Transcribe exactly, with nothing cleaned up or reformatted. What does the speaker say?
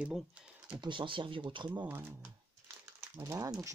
Mais bon, on peut s'en servir autrement, hein. Voilà, donc je